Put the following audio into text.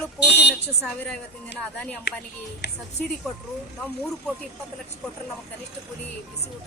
ಕೋಟಿ ಲಕ್ಷ ಸಾವಿರ ಇವತ್ತಿನ ದಿನ ಅದಾನಿ ಅಂಬಾನಿಗೆ ಸಬ್ಸಿಡಿ ಕೊಟ್ಟರು. ನಾವು 3 ಕೋಟಿ 20 ಲಕ್ಷ ಕೊಟ್ಟರು ನಮ್ಮ ಕನಿಷ್ಠ ಕೂಲಿ ಬಿಸಿ ಊಟ.